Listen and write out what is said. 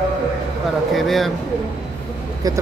Para que vean.